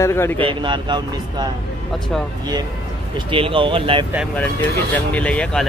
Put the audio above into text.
गाड़ी का। वेगनार का 19 का है। अच्छा। ये स्टील का होगा, life time guarantee होगी, जंग नहीं लगेगा, काला।